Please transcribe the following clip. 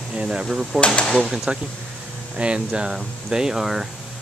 In Riverport, Louisville, Kentucky, and they are